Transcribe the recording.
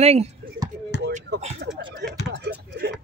Neng.